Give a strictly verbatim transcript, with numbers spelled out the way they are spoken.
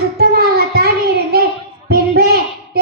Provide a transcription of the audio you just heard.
சுத்தமாகத்தான் இருந்தேன். பின்பு.